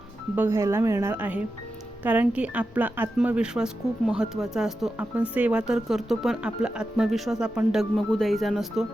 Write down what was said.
बघायला मिळणार आहे. कारण की आपला आत्मविश्वास खूप महत्त्वाचा असतो. आपण सेवा तर करतो, पण आपला आत्मविश्वास आपण डगमगू द्यायचा नसतो.